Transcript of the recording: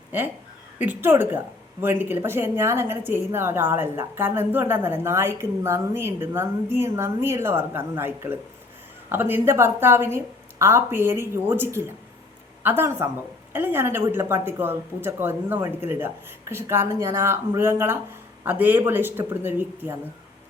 ഇട്ട് കൊടുക്കുക വേണ്ടിക്കില്ല. പക്ഷേ ഞാൻ അങ്ങനെ ചെയ്യുന്ന ഒരാളല്ല. കാരണം എന്തുകൊണ്ടാണെന്നറിയാം, നായ്ക്ക് നന്ദിയുണ്ട്, നന്ദിയുള്ള വർഗ്ഗമാണ് നായ്ക്കൾ. അപ്പം നിന്റെ ഭർത്താവിന് ആ പേര് യോജിക്കില്ല, അതാണ് സംഭവം. അല്ല ഞാൻ എന്റെ വീട്ടിലെ പട്ടിക്കോ പൂച്ചക്കോ എന്നും വേണ്ടിക്കലിടുക. പക്ഷെ കാരണം ഞാൻ ആ മൃഗങ്ങളെ അതേപോലെ ഇഷ്ടപ്പെടുന്ന ഒരു വ്യക്തിയാണ്.